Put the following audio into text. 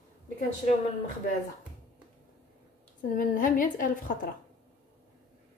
اللي كنشريو من المخبزه، أحسن منها 100,000 خطره.